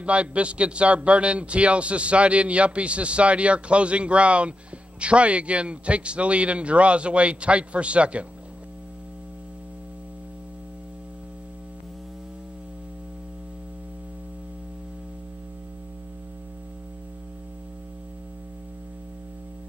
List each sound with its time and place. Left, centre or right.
0.0 s a man's voice: right